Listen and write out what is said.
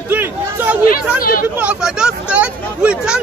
Doing. So we thank the people of Edo State. We thank.